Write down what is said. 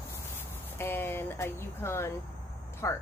And a Yukon tart.